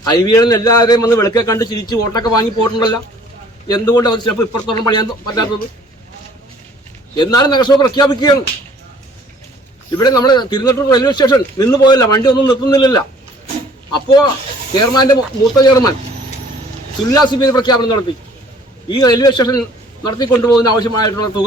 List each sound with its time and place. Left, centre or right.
0.0 s a man's voice: centre
7.2 s a man's voice: centre
10.0 s a man's voice: centre
17.1 s a man's voice: centre